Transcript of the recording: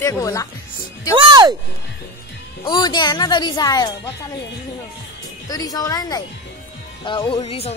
होला। ऊ त्यहाँ हेर्न त रिसायो बच्चाले हेर्नु त्यो रिसाउला नि दाइ। ऊ रिसाउ।